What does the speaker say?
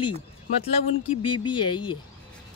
मतलब उनकी बीबी है ये।